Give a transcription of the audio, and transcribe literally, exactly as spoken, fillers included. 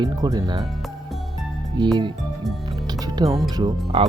করে না, এর কিছুটা অংশ।